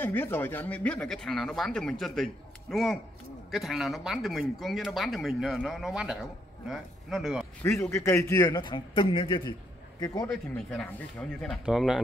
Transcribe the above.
Anh biết rồi thì anh mới biết là cái thằng nào nó bán cho mình chân tình, đúng không? Cái thằng nào nó bán cho mình có nghĩa nó bán cho mình là nó bán đẻo. Đấy, nó lừa. Ví dụ cái cây kia nó thẳng tưng như kia thì cái cốt đấy thì mình phải làm cái kiểu như thế này. Tóm lại.